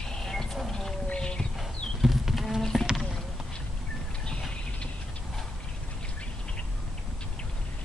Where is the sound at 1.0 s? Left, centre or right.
Centre.